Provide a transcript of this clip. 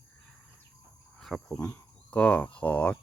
ครับผมก็ขอ